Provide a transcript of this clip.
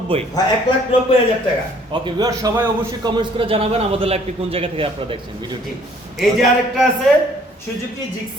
হ্যাঁ, 1,90,000 টাকা। ওকে ভিউয়ার, সবাই অবশ্যই কমেন্টস করে জানাবেন আমাদের লাইভটি কোন জায়গা থেকে আপনারা দেখছেন ভিডিওটি। এই যে আরেকটা আছে সুজুকি।